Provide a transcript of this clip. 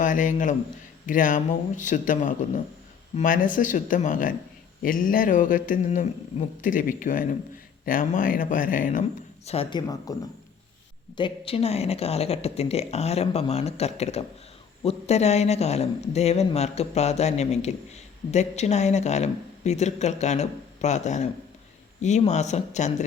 ദേവാലയങ്ങളും ഗ്രാമവും ശുദ്ധമാകുന്നു. മനസ്സ് ശുദ്ധമാകാൻ, എല്ലാ രോഗത്തിൽ നിന്നും മുക്തി ലഭിക്കുവാനും രാമായണ പാരായണം സാധ്യമാക്കുന്നു. ദക്ഷിണായന കാലഘട്ടത്തിന്റെ ആരംഭമാണ് കർക്കിടകം. ഉത്തരായന കാലം ദേവന്മാർക്ക് പ്രാധാന്യമെങ്കിൽ ദക്ഷിണായന കാലം പിതൃക്കൾക്കാണ് പ്രാധാന്യം. ഈ മാസം ചന്ദ്രൻ.